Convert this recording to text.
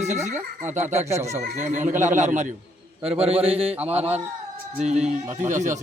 সবাই মনে গেলে আর মারিও। তারপরে যে আমার যে ভাতিজা আছে।